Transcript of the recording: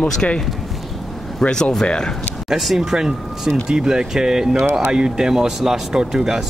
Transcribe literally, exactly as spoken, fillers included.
Que resolver. Es imprescindible que no ayudemos las tortugas.